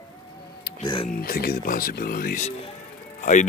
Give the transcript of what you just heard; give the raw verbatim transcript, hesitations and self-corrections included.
Then think of the possibilities. How you